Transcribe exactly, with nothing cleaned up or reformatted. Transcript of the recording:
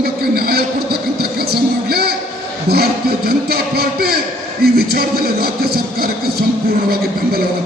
ನ್ಯಾಯ ಕೊಡ್ತಕ್ಕಂಥ ಕೆಲಸ ಮಾಡಲಿ. ಭಾರತೀಯ ಜನತಾ ಪಾರ್ಟಿ ಈ ವಿಚಾರದಲ್ಲಿ ರಾಜ್ಯ ಸರ್ಕಾರಕ್ಕೆ ಸಂಪೂರ್ಣವಾಗಿ ಬೆಂಬಲವನ್ನು.